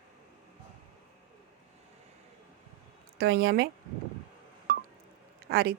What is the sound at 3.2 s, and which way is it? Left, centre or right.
Speech, right.